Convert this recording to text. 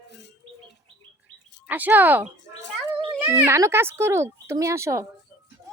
আসো, নানু কাজ করুক, তুমি আসো।